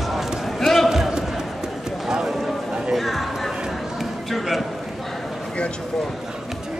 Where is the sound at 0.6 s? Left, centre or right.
Centre.